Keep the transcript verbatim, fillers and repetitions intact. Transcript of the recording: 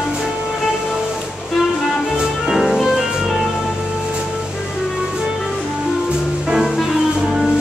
(no speech)